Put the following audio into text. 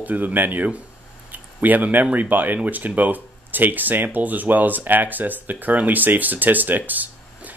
Through the menu. We have a memory button which can both take samples as well as access the currently saved statistics.